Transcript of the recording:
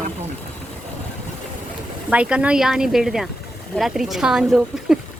बायकांना या आणि भेट द्या, रात्री छान झोप.